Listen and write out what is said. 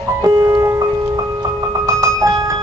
(no speech)